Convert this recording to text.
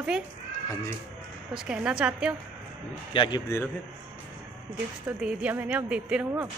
फिर हाँ जी, कुछ कहना चाहते हो? क्या गिफ्ट दे रहे हो फिर? गिफ्ट तो दे दिया मैंने, अब देते रहूँ अब।